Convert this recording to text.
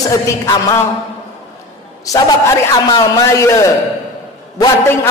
Saeutik amal. Sabab ari amal mah ye buating.